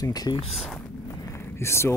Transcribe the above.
In case he's still